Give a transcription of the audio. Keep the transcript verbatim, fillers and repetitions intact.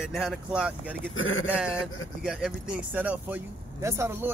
At nine o'clock. You got to get there at nine. You got everything set up for you. That's how the Lord.